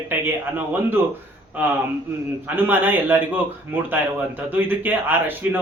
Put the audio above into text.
ಆಗಿ ಅನ್ನೋ ಒಂದು ಅನುಮಾನ ಎಲ್ಲರಿಗೂ ಮೂಡ್ತಾ ಇರುವಂಥದ್ದು. ಇದಕ್ಕೆ ಆರ್ ಅಶ್ವಿನ್.